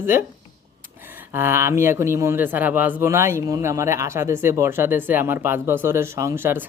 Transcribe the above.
যে আমি এখন ইমন রে ছাড়া বাঁচবো না। ইমন আমারে আশা দেশে ভরসা দেশে, আমার 5 বছরের সংসার।